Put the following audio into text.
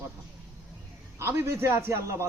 কথা। আমি বেঁচে আছি, আল্লাহ।